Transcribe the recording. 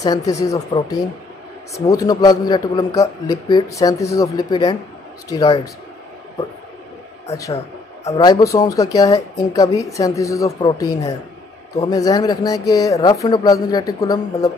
Synthesis of protein. Smooth endoplasmic reticulum का lipid, synthesis of lipid and steroids. अच्छा, अब ribosomes का क्या है, इनका भी synthesis of protein है। तो हमें जहन में रखना है कि rough endoplasmic reticulum मतलब